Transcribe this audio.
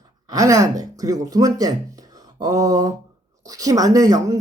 알아야 돼. 그리고 두 번째, 쿠키 만드는